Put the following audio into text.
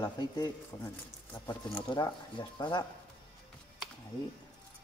El aceite, poner la parte motora y la espada. Ahí.